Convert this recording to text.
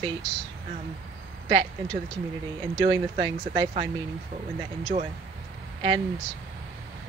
Feet back into the community and doing the things that they find meaningful and they enjoy. And